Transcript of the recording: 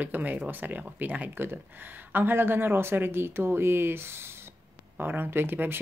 Ko may rosary ako, pinahid ko doon. Ang halaga ng rosary dito is parang 25.